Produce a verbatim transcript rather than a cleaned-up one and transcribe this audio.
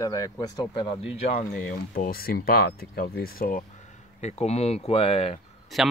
Quest'opera di Gianni è un po' simpatica, visto che comunque siamo.